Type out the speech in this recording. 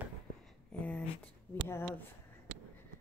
And we have.